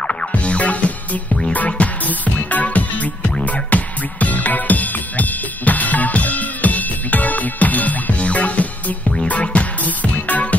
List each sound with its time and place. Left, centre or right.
0.3 s music: left
9.0 s music: centre
9.3 s music: left